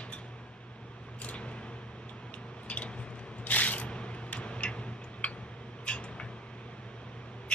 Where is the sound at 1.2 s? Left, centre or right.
Left.